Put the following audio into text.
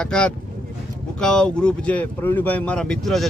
તાકાત કુકાવાવ ગ્રુપ જે પ્રવીણભાઈ મારા મિત્ર છે.